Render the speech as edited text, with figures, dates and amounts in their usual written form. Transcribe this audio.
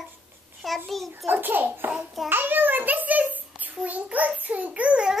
Okay, everyone, this is Twinkle Twinkle Little.